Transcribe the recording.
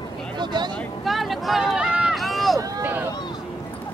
Go, Danny. Go, Nicole! Go!